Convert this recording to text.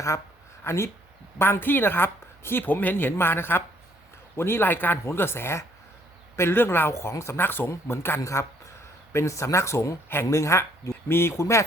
ครับ อันนี้บางที่นะครับที่ผมเห็นมานะครับ วันนี้รายการโหนกระแส เป็นเรื่องราวของสำนักสงฆ์เหมือนกันครับ เป็นสำนักสงฆ์แห่งหนึ่งฮะมีคุณแม่